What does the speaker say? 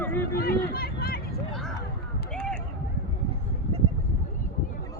Беги, беги!